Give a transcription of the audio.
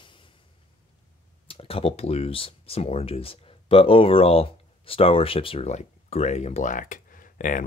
A couple blues, some oranges. But overall, Star Wars ships are like gray and black and